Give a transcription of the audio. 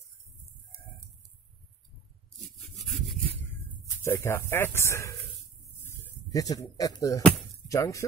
Take our axe, hit it at the junction.